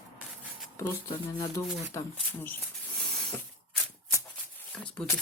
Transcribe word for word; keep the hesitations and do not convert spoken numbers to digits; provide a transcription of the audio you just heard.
Просто ненадовго там, може, якась буде.